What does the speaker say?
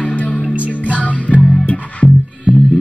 Don't you come back?